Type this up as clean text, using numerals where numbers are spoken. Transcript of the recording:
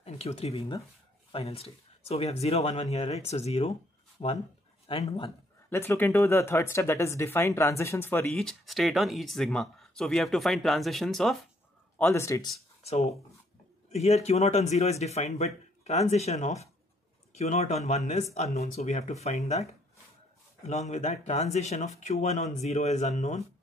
And Q3 being the final state. So we have 0, 1, 1 here, right? So 0, 1 and 1. Let's look into the third step, that is define transitions for each state on each sigma. So we have to find transitions of all the states. So here Q0 on 0 is defined, but transition of Q0 on 1 is unknown. So we have to find that. Along with that, transition of Q1 on 0 is unknown.